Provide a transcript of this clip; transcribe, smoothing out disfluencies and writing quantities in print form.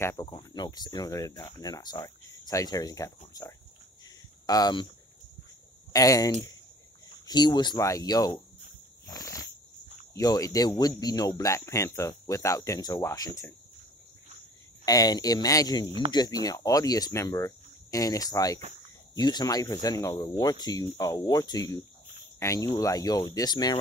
Capricorn. No, they're not. Sorry. Sagittarius and Capricorn, sorry. And he was like, yo, there would be no Black Panther without Denzel Washington. And imagine you just being an audience member, and it's like you somebody presenting a award to you, and you were like, yo, this man